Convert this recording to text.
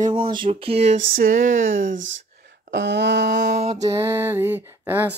Wants your kisses. Oh, daddy, that's